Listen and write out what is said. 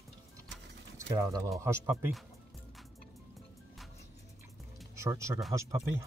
Let's get out a little Hushpuppy. Short sugar Hushpuppy.